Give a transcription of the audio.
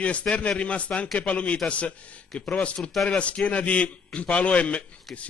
Esterna è rimasta anche Palomitas, che prova a sfruttare la schiena di Paolo M, che si